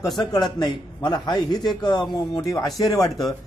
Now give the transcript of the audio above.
कसं कळत नाही? मला हीच एक मोठी आश्चर्य वाटतं.